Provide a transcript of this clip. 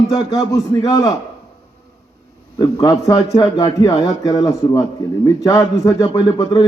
आमचा कापूस निघाला तर कापसाच्या गाठी आयात करायला सुरुवात केली. मी 4 दिवसाच्या पहिले पत्र.